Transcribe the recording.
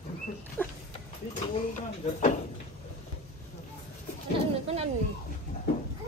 Kanan, kanan.